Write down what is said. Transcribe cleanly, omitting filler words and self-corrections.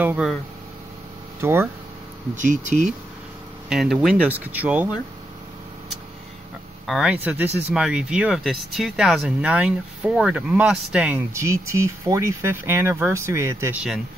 Silver door, GT, and the Windows controller. Alright, so this is my review of this 2009 Ford Mustang GT 45th Anniversary Edition.